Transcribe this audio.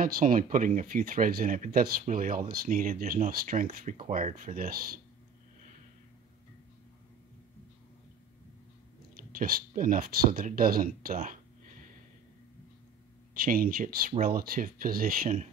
That's only putting a few threads in it, but that's really all that's needed. There's no strength required for this. Just enough so that it doesn't change its relative position.